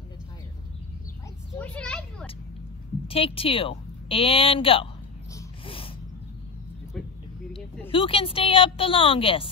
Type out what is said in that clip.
Where should I do it? Take two and go. Who can stay up the longest?